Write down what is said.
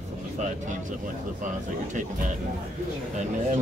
From the five teams that went to the finals, that you're taking that and